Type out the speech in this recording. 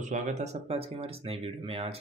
स्वागत है सबका आज की हमारी इस नई वीडियो में। आज।